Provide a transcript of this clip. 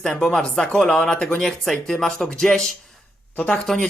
Bo masz zakola, ona tego nie chce i ty masz to gdzieś, to tak to nie.